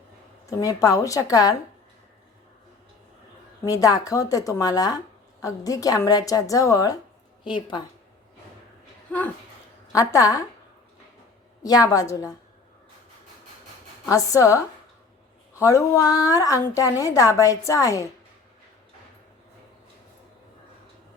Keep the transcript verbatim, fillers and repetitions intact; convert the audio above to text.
तुम्ही पाहू शकाल, मी दाखवते तुम्हाला अगदी कॅमेऱ्याच्या जवळ. ही पहा. हां, आता या बाजूला असं हळूवार अंगठ्याने दाबायचं आहे.